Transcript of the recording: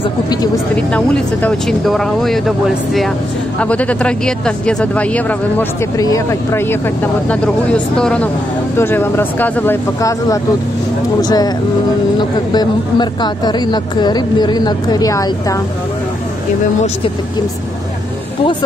Закупить и выставить на улице, это очень дорогое удовольствие. А вот этот трагетто, где за 2 евро вы можете приехать, проехать на другую сторону. Тоже я вам рассказывала и показывала. Тут уже, ну, как бы меркато, рынок, рыбный рынок Риальто. И вы можете таким способом.